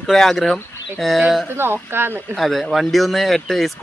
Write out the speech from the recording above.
ആഗ്രഹം നോക്കാന്ന്. അതെ, വണ്ടി ഒന്ന് 8.